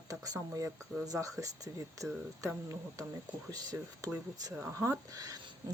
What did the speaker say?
Так само, як захист від темного там якогось впливу, це агат.